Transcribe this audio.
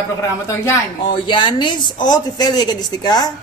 Προγράμματα, ο Γιάννης. Ο Γιάννης, ό,τι θέλει για κεντιστικά.